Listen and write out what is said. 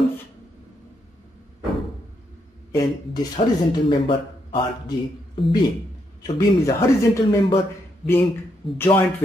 And this horizontal member are the beam. So beam is a horizontal member being joined.